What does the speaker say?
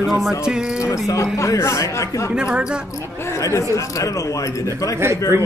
On my titties. I'm a solid player. I can. You never heard that? I don't know why I did that, but I could very